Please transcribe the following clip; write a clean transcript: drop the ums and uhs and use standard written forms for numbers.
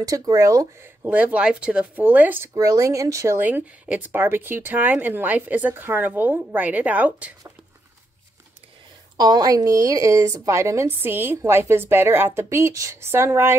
To grill, live life to the fullest, grilling and chilling. It's barbecue time and life is a carnival. Write it out. All I need is vitamin C. Life is better at the beach, sunrise.